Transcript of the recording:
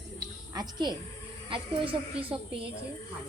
আজকে ওই সব কী সব পেয়েছে।